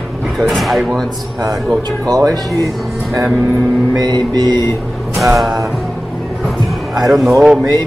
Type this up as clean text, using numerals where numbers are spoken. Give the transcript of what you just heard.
Because I want go to college and maybe I don't know, maybe.